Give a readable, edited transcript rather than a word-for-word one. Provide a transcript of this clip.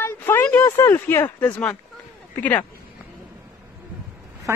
Find yourself here. There's one. Pick it up.